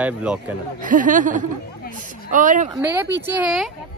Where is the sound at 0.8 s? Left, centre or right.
Right.